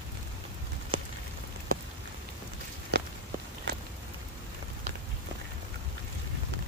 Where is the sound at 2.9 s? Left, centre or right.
Right.